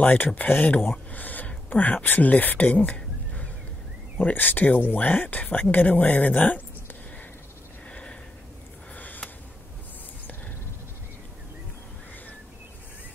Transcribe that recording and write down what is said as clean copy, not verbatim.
Lighter paint or perhaps lifting while it's still wet, if I can get away with that.